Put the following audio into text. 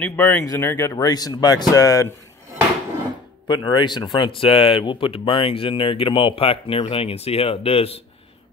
New bearings in there, got the race in the back side, putting the race in the front side. We'll put the bearings in there, get them all packed and everything, and see how it does.